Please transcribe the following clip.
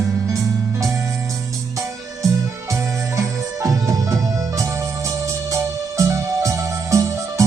(no speech)